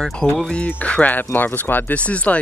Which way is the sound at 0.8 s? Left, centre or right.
Left.